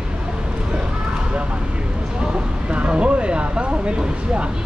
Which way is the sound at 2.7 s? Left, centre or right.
Right.